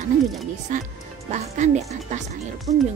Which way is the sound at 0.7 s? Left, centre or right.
Right.